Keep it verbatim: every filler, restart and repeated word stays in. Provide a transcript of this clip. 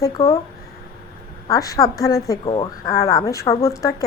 থেকো আর সাবধানে থেকো। আর আমের শরবতটা।